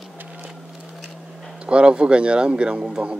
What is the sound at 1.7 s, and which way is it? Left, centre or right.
Speech, right.